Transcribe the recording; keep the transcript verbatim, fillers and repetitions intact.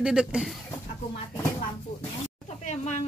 Duduk. Aku matiin lampunya. Tapi emang.